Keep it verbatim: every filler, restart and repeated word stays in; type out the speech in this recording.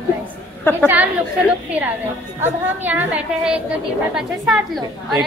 ये चार लोग से लोग फिर आ गए। अब हम यहाँ बैठे हैं, एक, दो, तीन, चार, पाँच, छह, सात लोग और।